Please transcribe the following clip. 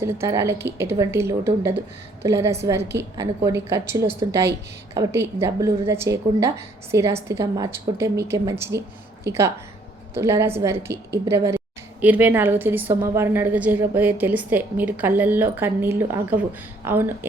తరాలకి ఎటువంటి లోటు ఉండదు. తులారాశి వారికి అనుకోని ఖర్చులు వస్తుంటాయి. కాబట్టి డబ్బులు వృధా చేయకుండా స్థిరాస్తిగా మార్చుకుంటే మీకే మంచిది. ఇక తులారాశి వారికి ఫిబ్రవరి 24వ తేదీ సోమవారం నాడు జరగబోయే తెలిస్తే మీరు కళ్ళల్లో కన్నీళ్లు ఆగవు. అవును.